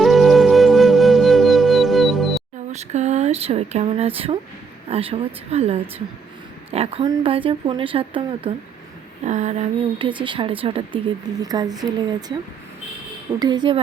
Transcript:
নমস্কার, সবাই কেমন আছো? আশা করছি ভালো আছো। এখন বাজে 6:45 মতন, আর আমি উঠেছি 6:30টার দিকে। দিদি কাজে চলে গেছে। উঠে যে।